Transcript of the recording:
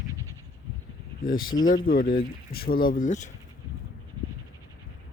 Yeşiller de oraya gitmiş olabilir.